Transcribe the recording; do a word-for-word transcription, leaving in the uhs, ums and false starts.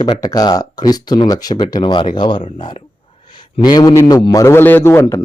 పెట్టక క్రీస్తును లక్ష్యపెట్టిన వారిగా వారు ఉన్నారు. నేను నిన్ను మరువలేదు అంటున్నారు.